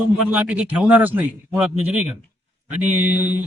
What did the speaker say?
पण आम्ही ते ठेवणारच नाही मुळात म्हणजे नाही का. आणि.